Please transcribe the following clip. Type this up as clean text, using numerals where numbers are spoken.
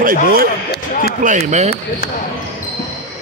Play, boy. Keep playing, man.